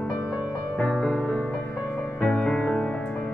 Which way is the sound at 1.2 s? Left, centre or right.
Centre.